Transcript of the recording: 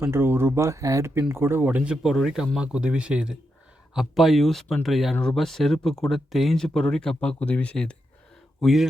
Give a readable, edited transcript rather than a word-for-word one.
பண்ணுற ₹1 ஹேர் பின் கூட உடஞ்சி போகிற வரைக்கும் அம்மாவுக்கு உதவி செய்யுது. அப்பா யூஸ் பண்ணுற 200 ரூபாய் செருப்பு கூட தேஞ்சு போகிற வரைக்கும் அப்பாவுக்கு உதவி செய்யுது. உயிர்.